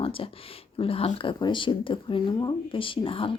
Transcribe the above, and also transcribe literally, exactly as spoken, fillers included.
মজা। এগুলো হালকা করে সিদ্ধ করে নেব, বেশি না, হালকা।